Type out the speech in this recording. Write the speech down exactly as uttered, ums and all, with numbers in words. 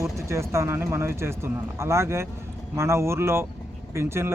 పూర్తి చేస్తానని మనవి చేస్తున్నాను. అలాగే మన ఊర్లో పింఛన్ల.